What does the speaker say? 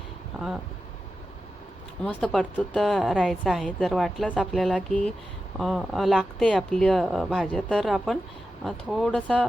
मस्त परतत राहायचं आहे. जर वाटलंच आपल्याला की लागते आपली भाज्या, तर आपण थोडंसं.